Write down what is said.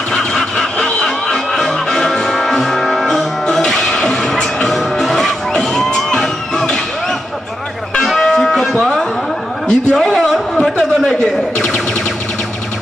ಚಿಕ್ಕಪ್ಪ, ಇದ್ಯಾವ ಅರ್ಭಟದನೆಗೆ?